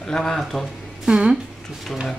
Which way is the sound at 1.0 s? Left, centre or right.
Centre.